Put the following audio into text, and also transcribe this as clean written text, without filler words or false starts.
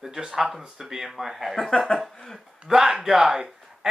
That just happens to be in my house. That guy!